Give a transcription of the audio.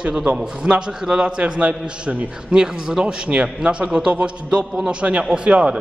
się do domów, w naszych relacjach z najbliższymi. Niech wzrośnie nasza gotowość do ponoszenia ofiary.